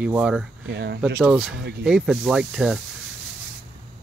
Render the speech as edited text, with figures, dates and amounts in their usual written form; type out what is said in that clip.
Water. Yeah. But those aphids like to